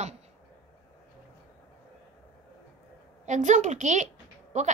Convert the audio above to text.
ఎగ్జాంపుల్కి ఒక